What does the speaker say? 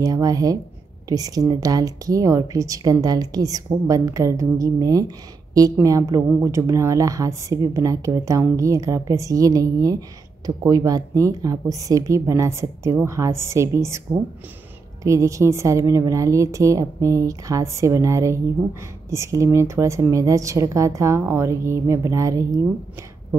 दिया हुआ है। तो इसके अंदर डाल के और फिर चिकन डाल के इसको बंद कर दूँगी मैं। एक मैं आप लोगों को जुबना वाला हाथ से भी बना के बताऊँगी। अगर आपके पास ये नहीं है तो कोई बात नहीं, आप उससे भी बना सकते हो, हाथ से भी इसको। तो ये देखिए, सारे मैंने बना लिए थे। अब मैं एक हाथ से बना रही हूँ, जिसके लिए मैंने थोड़ा सा मैदा छिड़का था और ये मैं बना रही हूँ।